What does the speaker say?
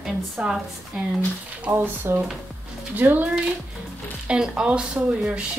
And socks, and also jewelry, and also your shoes.